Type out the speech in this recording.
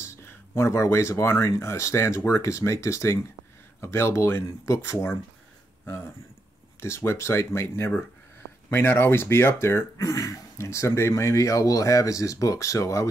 One of our ways of honoring Stan's work is make this thing available in book form. This website might not always be up there, and someday maybe all we'll have is this book. So I